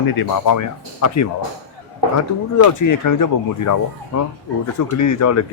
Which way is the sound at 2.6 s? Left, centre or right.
Left.